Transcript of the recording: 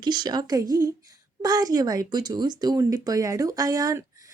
Shock అయ్యి భార్య వైపు చూస్తూ ఉండిపోయాడు అయాన్.